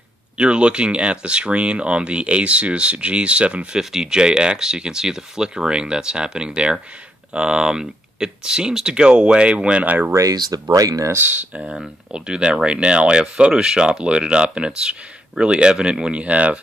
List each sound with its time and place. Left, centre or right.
0.4 s speech: right
3.7 s speech: centre
9.8 s speech: right
10.9 s speech: right
11.1 s speech: right
11.6 s speech: centre